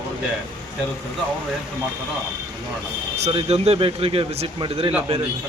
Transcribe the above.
ಅವ್ರಿಗೆ ಸೇರುತ್ತೆ ಅದು. ಅವ್ರು ಏನು ಮಾಡ್ತಾರೋ ನೋಡೋಣ. ಸರ್, ಇದೊಂದೇ ಬೇಕ್ರಿಗೆ ವಿಸಿಟ್ ಮಾಡಿದರೆ ಇಲ್ಲ ಬೇರೆ?